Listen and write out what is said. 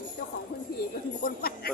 เจ้าของพื้นที่เป็นคนมา